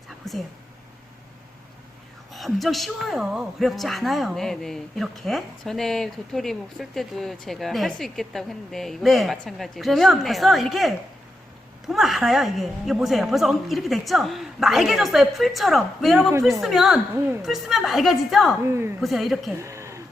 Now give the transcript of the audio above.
자, 보세요. 엄청 쉬워요. 어렵지 않아요. 네네. 이렇게. 전에 도토리묵 쓸 때도 제가 네. 할 수 있겠다고 했는데 이것도 마찬가지로 쉽네요. 그러면 벌써 이렇게 보면 알아요, 이게. 이게 보세요. 벌써 이렇게 됐죠? 맑아졌어요. 풀처럼. 왜 여러분 풀 쓰면 맑아지죠? 보세요. 이렇게.